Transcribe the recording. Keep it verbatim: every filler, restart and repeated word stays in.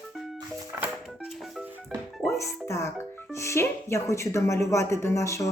Ось так. Ще я хочу домалювати до нашого